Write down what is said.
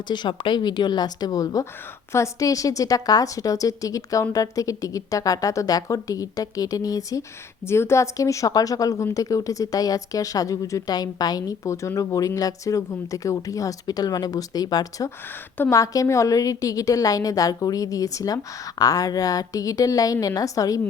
হচ্ছে সবটাই ভিডিওর লাস্টে বলবো। ফার্স্টে এসে যেটা কাজ সেটা হচ্ছে টিকিট কাউন্টার থেকে টিকিটটা কাটা। তো দেখো টিকিটটা কেটে নিয়েছি। যেহেতু আজকে আমি সকাল সকাল ঘুম থেকে উঠেছি তাই আজকে আর সাজুগুজুর টাইম পাইনি। প্রচণ্ড বোরিং লাগছিলো ঘুম থেকে উঠেই হসপিটাল, মানে বুঝতেই পারছো। তো মাকে আমি অলরেডি টিকিটের লাইনে দাঁড় করিয়ে দিয়েছিলাম। আর টিকিটের লাইনে না, সরি।